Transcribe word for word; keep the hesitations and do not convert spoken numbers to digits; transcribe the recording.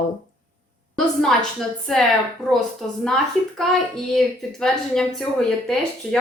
Однозначно, це просто знахідка, і підтвердженням цього є те, що я